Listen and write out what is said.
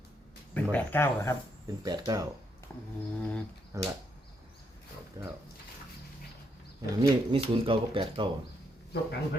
เป็น 89 เหรอครับ เป็น 89 นั่นละ 89 มี 09 กับ 89 ยกหนัง